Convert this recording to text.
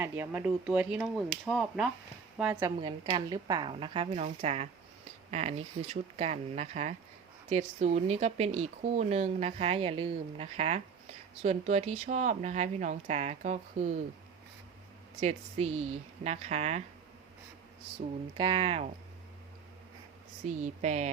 เดี๋ยวมาดูตัวที่น้องหวึงชอบเนาะว่าจะเหมือนกันหรือเปล่านะคะ พี่น้องจ๋า อันนี้คือชุดกันนะคะ70นี่ก็เป็นอีกคู่หนึ่งนะคะ อย่าลืมนะคะ ส่วนตัวที่ชอบนะคะ พี่น้องจ๋าก็คือ 74 นะคะ 09 48